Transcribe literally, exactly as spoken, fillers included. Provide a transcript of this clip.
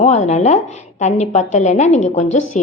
அதனால் தண்ணி பத்தலைன்னா நீங்கள் கொஞ்சம்.